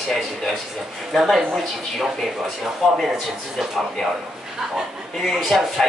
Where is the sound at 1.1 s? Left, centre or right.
Centre.